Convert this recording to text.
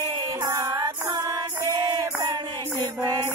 हाथां के बणज।